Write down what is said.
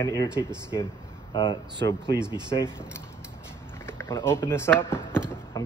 Irritate the skin, so please be safe. I'm gonna open this up. I'm